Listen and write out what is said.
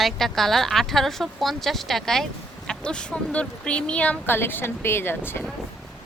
আরেকটা কালার, 1850 টাকায় এত সুন্দর প্রিমিয়াম কালেকশন পেয়ে যাচ্ছেন।